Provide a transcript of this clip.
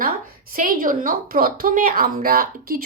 সেই জন্য প্রথমে আমরা কিছু।